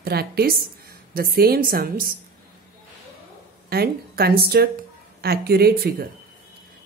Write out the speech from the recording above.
Practice the same sums and construct accurate figure.